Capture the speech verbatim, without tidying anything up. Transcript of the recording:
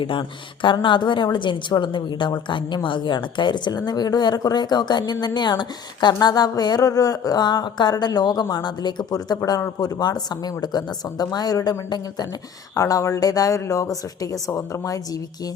വീടാണ്. കാരണം അതുവരെ അവൾ ജനിച്ചു വളർന്ന വീട് അവൾക്ക് അന്യമാകുകയാണ്. കയറി ചെല്ലുന്ന വീടും ഏറെക്കുറെയൊക്കെ അവൾക്ക് അന്യം തന്നെയാണ്. കാരണം അത് ആ വേറൊരു ആൾക്കാരുടെ ലോകമാണ്. അതിലേക്ക് പൊരുത്തപ്പെടാൻ അവൾക്ക് ഒരുപാട് സമയമെടുക്കും. എന്നാൽ സ്വന്തമായ ഒരിടമുണ്ടെങ്കിൽ തന്നെ അവൾ അവളുടേതായ ഒരു ലോകം സൃഷ്ടിക്കുക, സ്വതന്ത്രമായി ജീവിക്കുകയും.